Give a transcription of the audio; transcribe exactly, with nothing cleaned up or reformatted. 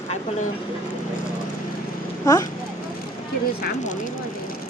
ขายพอเริ่ม ฮะ ที่เลยสามห่อนี่ร้อยเดียว.